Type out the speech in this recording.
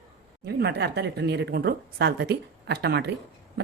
ನೀವೇನು ಮಾಡಿರಿ, ಅರ್ಧ ಲೀಟ್ರ್ ನೀರು ಇಟ್ಕೊಂಡ್ರು ಸಾಲ್ತೈತಿ, ಅಷ್ಟ ಮಾಡಿರಿ.